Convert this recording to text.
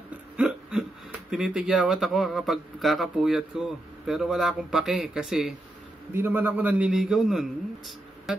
Tinitigyawat ako kapag kakapuyat ko. Pero wala akong pake kasi hindi naman ako nanliligaw nun.